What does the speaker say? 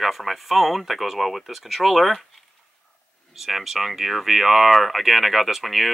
I got for my phone that goes well with this controller. Samsung GearVR. Again, I got this one used.